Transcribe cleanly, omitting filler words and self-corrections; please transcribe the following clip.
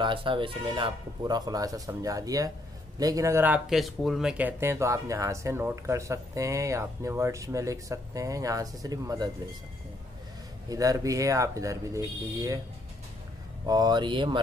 खुलासा वैसे मैंने आपको पूरा खुलासा समझा दिया है, लेकिन अगर आपके स्कूल में कहते हैं तो आप यहाँ से नोट कर सकते हैं या अपने वर्ड्स में लिख सकते हैं, यहाँ से सिर्फ मदद ले सकते हैं। इधर भी है, आप इधर भी देख लीजिए। और ये।